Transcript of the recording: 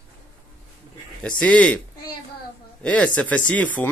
يا سيف. يا بابا. إيه يا سفاسيف؟